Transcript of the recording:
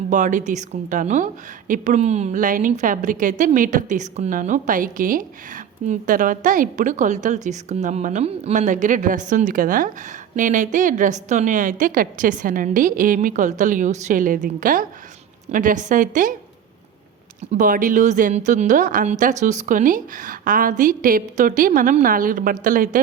Body తీసుకుంటాను. ఇప్పుడు lining fabric అయితే మీటర్ తీసుకున్నాను పైకి. తర్వాత ఇప్పుడు కొలతలు తీసుకుందాం మనం. మన దగ్గర డ్రెస్ ఉంది కదా, నేనైతే డ్రెస్తోనే అయితే కట్ చేశానండి, ఏమీ కొలతలు యూస్ చేయలేదు. ఇంకా డ్రెస్ అయితే బాడీ లూజ్ ఎంత ఉందో అంతా చూసుకొని అది టేప్ తోటి మనం 4 మడతలు అయితే.